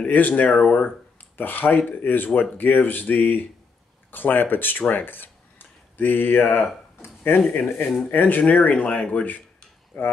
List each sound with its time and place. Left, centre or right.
0.0 s speech: left
1.1 s speech: left
9.9 s cutlery: left